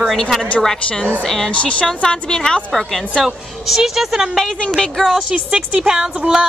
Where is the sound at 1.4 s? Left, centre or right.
Left.